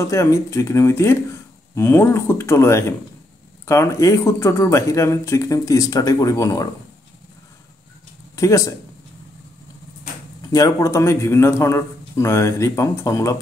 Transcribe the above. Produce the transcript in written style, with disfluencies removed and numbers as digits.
আমি ত্ৰিকোণমিতিৰ মূল সূত্ৰলৈ আহিম, কাৰণ এই সূত্ৰটোৰ বাহিৰে আমি ত্ৰিকোণমিতি ষ্টাৰ্টেই কৰিব নোৱাৰোঁ। ঠিক আছে, ইয়াৰ ওপৰত আমি বিভিন্ন ধৰণৰ হেৰি পাম, ফৰ্মুলা।